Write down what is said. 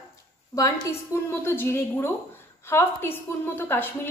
1 teaspoon মতো জিরে গুঁড়ো, হাফ টিস্পুন মতো কাশ্মীরি।